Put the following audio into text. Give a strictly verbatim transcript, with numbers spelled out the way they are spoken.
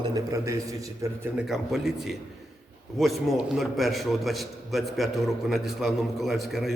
Неправдиві свідчень працівникам поліції. восьмого нуль першого двадцять п'ятого року надіслав на Миколаївський район.